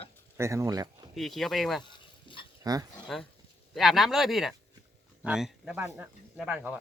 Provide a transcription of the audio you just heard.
ไปทางนู้นแล้ว พี่เคี้ยวไปเองมา ฮะ ฮะไปอาบน้ำเลยพี่น่ะ ไหน ในบ้านเขาอะ